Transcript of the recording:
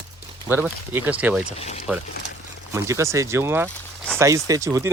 बरोबर, एकच ठेवायचं फळ. म्हणजे कसं आहे, जेव्हा साईज त्याची होती.